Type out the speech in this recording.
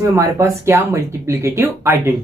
हमारे पास क्या multiplicative identity.